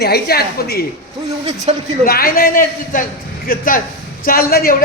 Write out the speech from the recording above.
न्यायच्या आतमध्ये. तू एवढे चल किलो. नाही नाही नाही, चालणार एवढ्या.